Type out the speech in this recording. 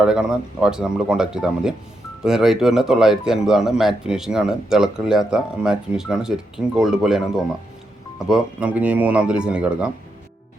താഴെ കാണുന്ന വാട്സപ്പ് നമ്പറിൽ കോൺടാക്ട് ചെയ്താൽ മതി. അപ്പോൾ ഇതിന് റേറ്റ് വരുന്നത് 950 ആണ്. മാറ്റ് ഫിനിഷിംഗ് ആണ്, തിളക്കമില്ലാത്ത മാറ്റ് ഫിനിഷിംഗ് ആണ്. ശരിക്കും ഗോൾഡ് പോലെയാണ് തോന്നുക. അപ്പോൾ നമുക്ക് ഇനി മൂന്നാമത്തെ ഡിസൈനിലേക്ക് കടക്കാം.